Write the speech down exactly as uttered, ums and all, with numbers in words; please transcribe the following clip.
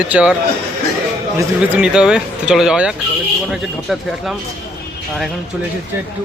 হচ্ছে আবার বিস্কুট ফিস্কুট নিতে হবে, তো চলো যাওয়া যাক। জলের দোকান হচ্ছে ঢপটা খেয়ে আসলাম, আর এখন চলে এসেছে একটু।